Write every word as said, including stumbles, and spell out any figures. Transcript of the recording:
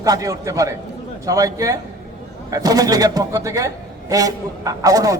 কাটিয়ে উঠতে পারে। সবাইকে শ্রমিক লীগের পক্ষ থেকে এই অনুরোধ।